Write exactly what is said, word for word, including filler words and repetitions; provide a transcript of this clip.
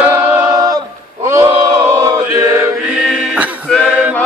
O djevice.